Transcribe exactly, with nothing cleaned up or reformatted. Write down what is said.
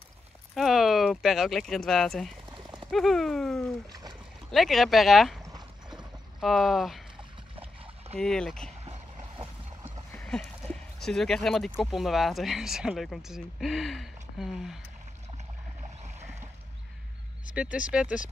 Oh, Perra ook lekker in het water. Woehoe. Lekker hè, Perra? Oh, heerlijk. Zit ook echt helemaal die kop onder water. Zo leuk om te zien. Spitten, spetten,